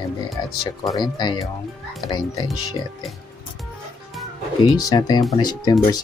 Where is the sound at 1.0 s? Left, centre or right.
Centre.